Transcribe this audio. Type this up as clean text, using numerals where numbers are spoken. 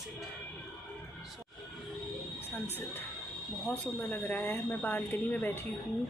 Sunset बहुत सुंदर लग रहा है। मैं बालकनी में बैठी हूँ।